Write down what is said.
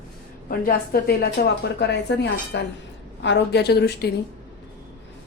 पण जास्त तेलाचा वापर करायचा नाही आजकाल आरोग्याच्या दृष्टीने.